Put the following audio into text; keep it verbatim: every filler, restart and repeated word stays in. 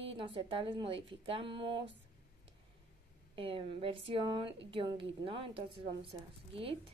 No sé, tal vez modificamos eh, versión guión git, ¿no? Entonces vamos a git.